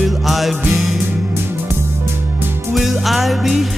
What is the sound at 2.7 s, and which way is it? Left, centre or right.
Music, centre.